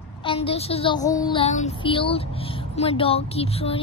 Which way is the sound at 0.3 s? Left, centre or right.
Centre.